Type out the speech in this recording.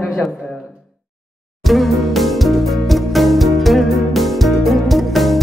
잠시 없어요.